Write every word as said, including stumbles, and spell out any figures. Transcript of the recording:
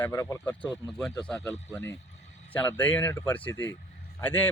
యాభై రూపాయలు ఖర్చు అవుతుంది గోనితో సహా కలుపుకొని. చాలా దయనీయమైన పరిస్థితి. అదే.